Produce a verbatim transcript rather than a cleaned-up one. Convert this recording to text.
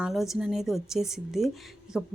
ఆలోచన అనేది వచ్చేసిద్ది. ఇక.